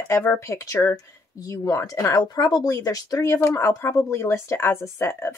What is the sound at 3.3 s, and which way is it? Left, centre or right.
Speech, left.